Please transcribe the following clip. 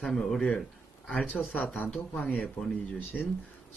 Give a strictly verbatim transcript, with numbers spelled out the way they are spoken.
그렇다면 월요일 알초사 단톡방에 보내주신.